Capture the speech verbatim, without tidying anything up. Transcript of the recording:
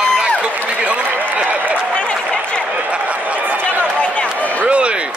Not cooking to get home? I don't have a kitchen. It's demo right now. Really?